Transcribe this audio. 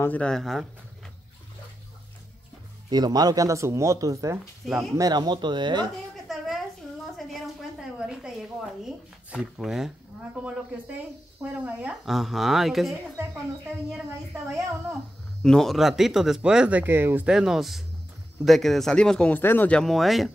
Vamos a ir a dejar. Y lo malo que anda su moto usted, ¿Sí? La mera moto de ella. Yo digo que tal vez no se dieron cuenta de ahorita llegó ahí. Sí, pues. Ah, como lo que ustedes fueron allá. Ajá, ¿y qué? Porque dice usted cuando ustedes vinieron ahí estaba allá o no? No, ratito después de que usted nos, de que salimos con usted nos llamó ella.